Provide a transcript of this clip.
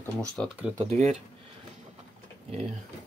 Потому что открыта дверь. И